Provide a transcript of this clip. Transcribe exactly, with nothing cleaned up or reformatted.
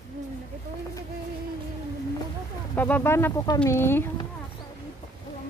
Pababa na po kami.